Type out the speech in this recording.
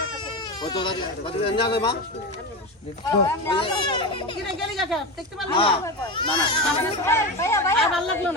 ওই তো দাদি, দাদি, না মা। কিরে গেলি কাকা, দেখতে পারলি না? না না। আর ভালো লাগলো।